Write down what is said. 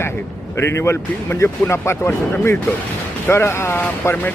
आहे. Renewal fee म्हणजे पुन्हा 5 वर्षाचं मिळतं. तर परमिट.